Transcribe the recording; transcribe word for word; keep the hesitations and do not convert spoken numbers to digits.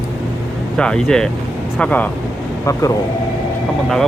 자, 이제 차가 밖으로 한번 나가.